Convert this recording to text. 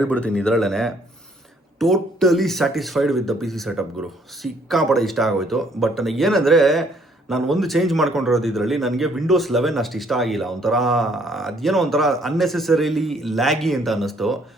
ಹೇಳ್ಬಿಡ್ತೀನಿ ಇದರಲ್ಲೇ, totally satisfied with the PC setup ಗುರು. ಸಿಕ್ಕಾಪಟ್ಟೆ ಇಷ್ಟ ಆಗೋಯ್ತು. ಬಟ್ ನನಗೆ ಏನಂದರೆ, ನಾನು ಒಂದು ಚೇಂಜ್ ಮಾಡ್ಕೊಂಡಿರೋದು ಇದರಲ್ಲಿ, ನನಗೆ ವಿಂಡೋಸ್ 11 ಅಷ್ಟು ಇಷ್ಟ ಆಗಿಲ್ಲ. ಒಂಥರ ಅದೇನೋ ಒಂಥರ ಅನ್ನೆಸೆಸರಿಲಿ ಲ್ಯಾಗಿ ಅಂತ ಅನ್ನಿಸ್ತು.